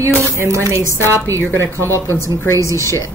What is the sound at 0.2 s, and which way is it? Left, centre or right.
Speech, right.